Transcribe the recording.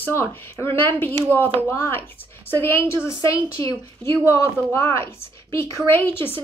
On. And remember, you are the light. So the angels are saying to you, you are the light. Be courageous.